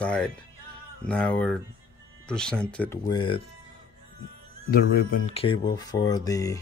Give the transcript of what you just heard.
Side. Now we're presented with the ribbon cable for the